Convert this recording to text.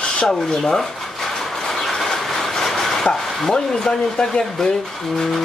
Szału nie ma. Tak, moim zdaniem tak jakby.